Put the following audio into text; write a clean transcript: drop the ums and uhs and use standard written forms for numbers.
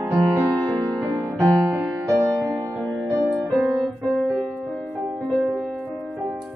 (no speech)